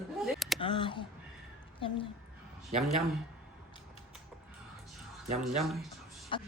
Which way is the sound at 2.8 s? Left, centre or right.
Centre.